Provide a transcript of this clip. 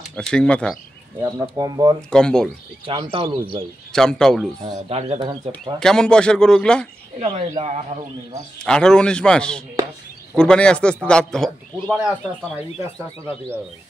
শিং মাথা। এই আপনার কম্বল। কম্বল। চামটাও লুজ ভাই। চামটাও লুজ। হ্যাঁ, দাড়িটা দেখেন চেপটা। কেমন বয়সের গরু এগুলা? এটা ভাই 18-19 মাস। 18-19 মাস। কুরবানি আস্তে আস্তে দাঁত। কুরবানি আস্তে আস্তে না, ঈদ আস্তে আস্তে দাঁত যাবে ভাই।